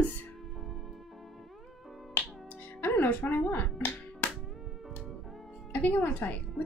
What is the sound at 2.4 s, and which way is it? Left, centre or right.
Finger snapping, left.